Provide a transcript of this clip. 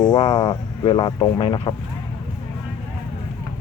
ว่าเวลาตรงไหมนะครับ